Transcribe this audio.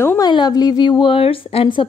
Hello my lovely viewers and